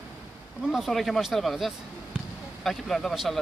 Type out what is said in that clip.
Bundan sonraki maçlara bakacağız. Rakiplerde başarılar.